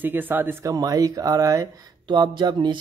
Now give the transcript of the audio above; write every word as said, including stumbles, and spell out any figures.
इसी के साथ इसका माइक आ रहा है। तो आप जब नीचे।